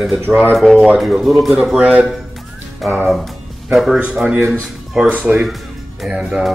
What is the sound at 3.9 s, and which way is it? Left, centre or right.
Speech, centre.